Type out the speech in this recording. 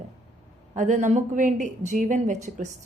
അത് നമുക്ക് വേണ്ടി ജീവൻ വെച്ച ക്രിസ്തു.